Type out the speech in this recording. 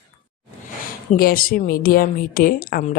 গ্যাসে মিডিয়াম হিটে আমরা।